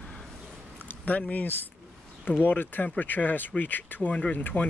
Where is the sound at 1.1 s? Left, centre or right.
Left.